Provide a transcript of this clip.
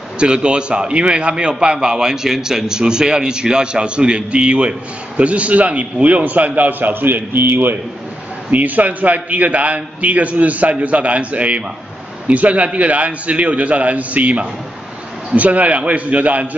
这个多少？因为它没有办法完全整除，所以要你取到小数点第一位。可是事实上你不用算到小数点第一位，你算出来第一个答案，第一个数是3，你就知道答案是 A 嘛。你算出来第一个答案是6，你就知道答案是 C 嘛。你算出来两位数，你就知道答案。